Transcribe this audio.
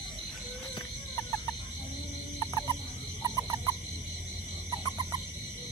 (no speech)